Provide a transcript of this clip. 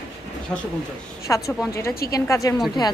750। 750। এটা চিকেন কাজের মধ্যে।